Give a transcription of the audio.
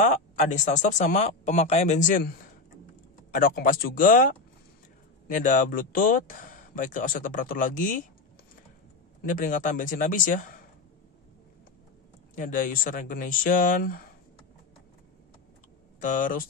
Ada start stop sama pemakaian bensin. Ada kompas juga. Ini ada Bluetooth. Baik ke AC temperatur lagi. Ini peringatan bensin habis ya. Ini ada user recognition. Terus.